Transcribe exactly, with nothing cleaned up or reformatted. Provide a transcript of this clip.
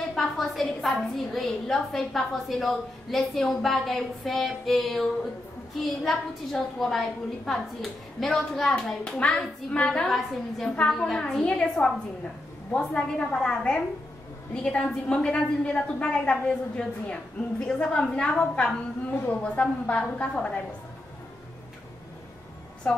Pa fòse, li pap dire. Lè w fè, pa fòse, lè lè se yon bagay ou fè, e, ki la pou ti jan twò bagay pou li pap dire. Men lè w travay, ou redi pou Madame, pase mizè pou li, pa konn anyen de sa w ap di m nan. Bòs la gentan pale avè m, li gentan di, mwen gentan di m gentan tout bagay ki tap rezoud jodi an. M se pa m vin avè w pou ka m moutre w bòs la, m pa, m ka fè w batay bòs la.